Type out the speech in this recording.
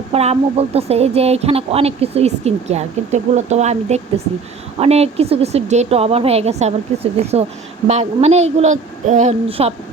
পর আম্মু বলতেছে এই যে এখানে অনেক কিছু স্কিন কেয়ার, কিন্তু এগুলো তো আমি দেখতেছি অনেক কিছু কিছু ডেট ওভার হয়ে গেছে, আবার কিছু কিছু বা মানে এগুলো সব।